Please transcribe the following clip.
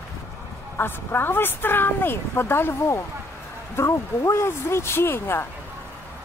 А с правой стороны, подо львом, другое изречение.